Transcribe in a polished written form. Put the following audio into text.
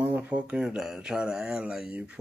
Motherfuckers that try to act like you.